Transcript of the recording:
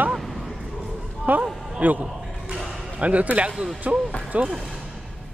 啊，有，反正这两个走走。